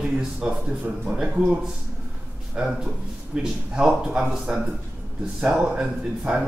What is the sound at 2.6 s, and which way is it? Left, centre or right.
A man's voice, centre.